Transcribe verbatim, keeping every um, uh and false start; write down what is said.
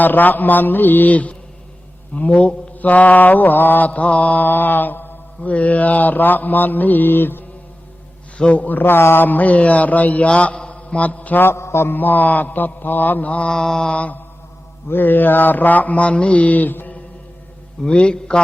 ระมณี มุสาวาทา เวระมณี สุราเมรยะมัชฌปมาทฐานา เวระมณี วิก